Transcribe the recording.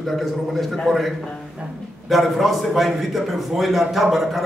Dacă se românește corect, dar vreau să vă invit pe voi la tabăra care